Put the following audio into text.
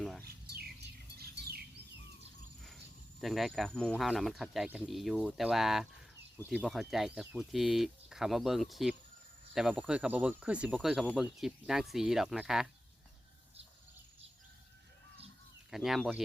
ว่าจั่งใดกะหมู่เฮาน่ะมันเข้าใจกันดีอยู่ แต่ว่าผู้ที่บ่เข้าใจกับผู้ที่เข้ามาเบิ่งคลิป แต่ว่าบ่เคยเข้ามาเบิ่ง คือสิบ่เคยเข้ามาเบิ่งคลิปนางสีดอกนะคะ คันยามบ่เห็น